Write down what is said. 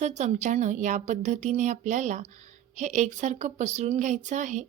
चमच्यानं या पद्धतीने आपल्याला हे एकसारखं पसरून घ्यायचं आहे.